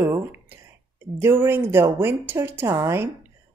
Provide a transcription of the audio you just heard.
During the winter time.